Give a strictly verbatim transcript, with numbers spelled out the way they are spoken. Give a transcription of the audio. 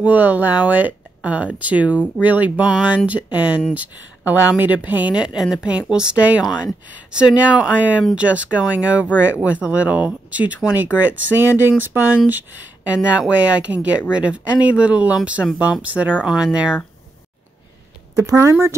Will allow it uh, to really bond and allow me to paint it, and the paint will stay on. So now I am just going over it with a little two twenty grit sanding sponge, and that way I can get rid of any little lumps and bumps that are on there. The primer